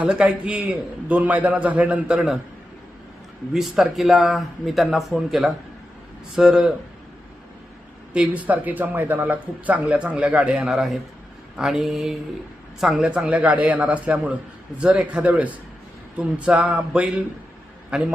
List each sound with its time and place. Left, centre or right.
0.0 s a man's voice: centre
2.1 s a man's voice: centre
3.5 s a man's voice: centre
8.1 s a man's voice: centre